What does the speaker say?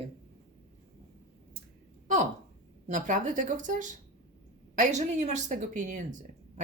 O, naprawdę tego chcesz? A jeżeli nie masz z tego pieniędzy? A